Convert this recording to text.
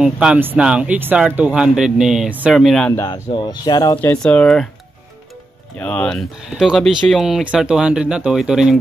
Cams ng XR200 ni Sir Miranda. So shout out kay Sir. Yan. Ito kabisyo yung XR200 na to. Ito rin yung